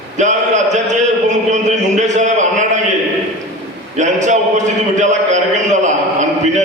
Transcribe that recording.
त्यावेळी राज्याचे उपमुख्यमंत्री मुंडे साहेब, अण्णा डांगे यांच्या उपस्थितीत विट्याला कार्यक्रम झाला आणि पिण्या.